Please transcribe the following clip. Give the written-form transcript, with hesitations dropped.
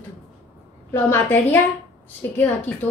Lo material se queda aquí todo.